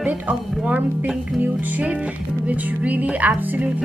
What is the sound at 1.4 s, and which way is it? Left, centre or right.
Speech, right.